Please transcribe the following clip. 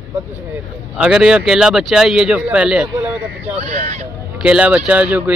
अगर ये अकेला बच्चा है, ये जो पहले है अकेला बच्चा जो कोई।